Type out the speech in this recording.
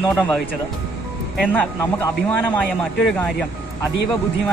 നോട്ടം വഹിച്ചത്. എന്നാൽ നമുക്ക് അഭിമാനമായ മറ്റൊരു കാര്യം, അതീവ ബുദ്ധിമാൻ.